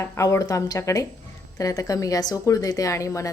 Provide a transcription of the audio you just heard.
आवडतो आमच्याकडे. तर आता कमी गॅस उकळू देते आणि मग.